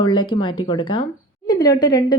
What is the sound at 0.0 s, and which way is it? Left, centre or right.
A woman's voice, centre.